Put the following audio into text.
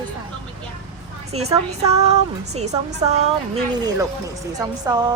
สีส้มส้มสีส้มส้มนี่นี่นี่ลูกนี่สีส้มส้ม.